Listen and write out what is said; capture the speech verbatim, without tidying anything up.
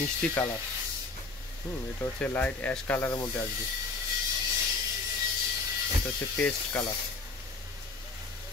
মিষ্টি কালার। হুম, এটা হচ্ছে লাইট অ্যাশ কালারের মধ্যে আসবে। এটা হচ্ছে পেস্ট কালার।